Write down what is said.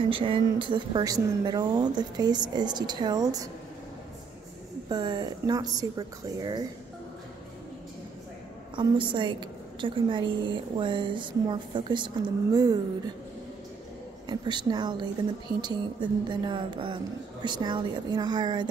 Attention to the person in the middle. The face is detailed, but not super clear. Almost like Giacometti was more focused on the mood and personality than the painting, than of personality of Yanahara.